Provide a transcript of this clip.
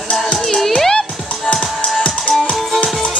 Yep.